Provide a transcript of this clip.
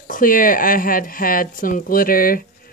Clear, I had had some glitter.